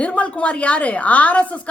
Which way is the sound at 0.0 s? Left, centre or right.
Left.